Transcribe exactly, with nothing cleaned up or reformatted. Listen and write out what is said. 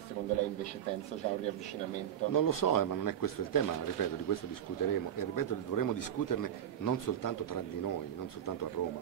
Secondo lei invece pensa già a un riavvicinamento? Non lo so, eh, ma non è questo il tema, ripeto, di questo discuteremo e ripeto, dovremo discuterne non soltanto tra di noi, non soltanto a Roma.